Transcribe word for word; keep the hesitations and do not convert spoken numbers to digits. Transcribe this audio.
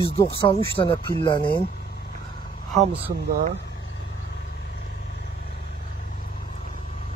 yüz doxsan üç dənə pillənin hamısında.